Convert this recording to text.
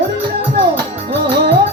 হরিনাম।